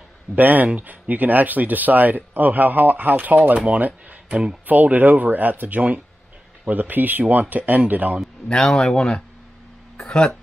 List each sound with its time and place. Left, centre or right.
0.4 s speech: right
3.5 s speech: right
3.8 s speech: right
8.5 s speech: centre